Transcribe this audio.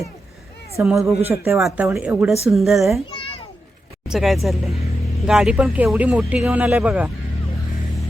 समोर बघू शकता, वातावरण एवढं सुंदर आहे. तुमचं काय चाललंय? गाडी पण केवढी मोठी घेऊन आलाय बघा.